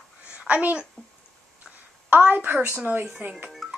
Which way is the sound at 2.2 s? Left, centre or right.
Right.